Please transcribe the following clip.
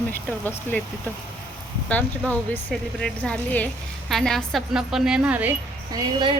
Mister बसले तिथं. तर आमची भाऊबीज सेलिब्रेट झाली आहे आणि आज सपना पण येणार आहे. आणि इकडे.